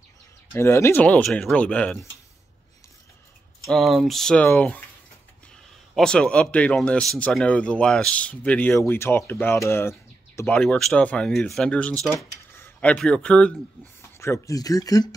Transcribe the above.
And it needs an oil change really bad. So, also update on this, since I know the last video we talked about the bodywork stuff. I needed fenders and stuff. I procured.